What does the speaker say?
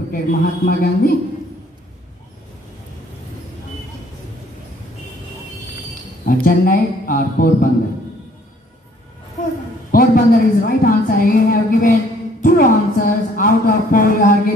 Mahatma Gandhi? Chennai or Porbandar? Porbandar is right answer. You have given two answers out of four. You are getting.